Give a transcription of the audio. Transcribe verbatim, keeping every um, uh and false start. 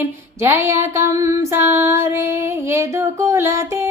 ಜಯ ಕಂಸಾರೇ ಯದುಕುಲ.